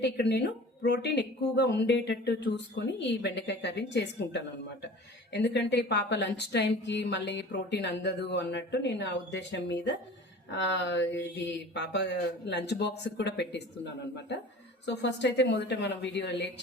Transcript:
ఇక్కడ నేను ప్రోటీన్ ఎక్కువగా ఉండేటట్టు చూసుకొని ఈ బెండకాయ కర్రీని చేసుకుంటాను అనమాట. ఎందుకంటే పాప లంచ్ టైంకి మళ్ళీ ప్రోటీన్ అందదు అన్నట్టు నేను ఆ ఉద్దేశం మీద ఇది పాప లంచ్ బాక్స్ కూడా పెట్టిస్తున్నాను అనమాట. సో ఫస్ట్ అయితే మొదట మనం వీడియో లేట్.